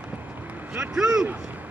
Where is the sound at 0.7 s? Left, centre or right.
Centre.